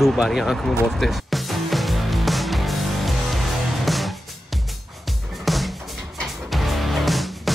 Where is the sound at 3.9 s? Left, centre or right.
Centre.